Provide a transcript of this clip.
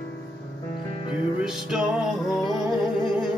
You restore.